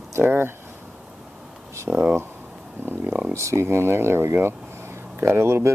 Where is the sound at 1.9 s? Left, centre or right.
Right.